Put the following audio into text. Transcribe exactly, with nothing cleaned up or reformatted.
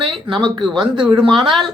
நமக்கு வந்து விடுமானால்.